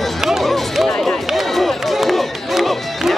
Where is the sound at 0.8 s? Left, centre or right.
Centre.